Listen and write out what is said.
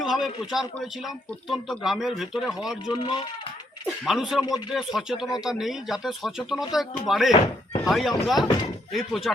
ভাবে প্রচার করেছিলাম, প্রত্যন্ত গ্রামের ভেতরে হওয়ার জন্য মানুষের মধ্যে সচেতনতা নেই, যাতে সচেতনতা একটু বাড়ে তাই আমরা এই প্রচার।